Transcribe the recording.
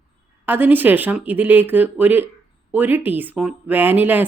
അതിനുശേഷം ഇതിലേക്ക് ഒരു ടീസ്പൂൺ വാനില.